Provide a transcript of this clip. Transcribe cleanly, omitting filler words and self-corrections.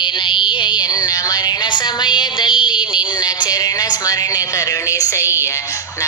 ನಯ್ಯ ಎನ್ನ ಮರಣ ಸಮಯದಲ್ಲಿ ನಿನ್ನ ಚರಣ ಸ್ಮರಣೆ ಕರುಣಿಸಯ್ಯ.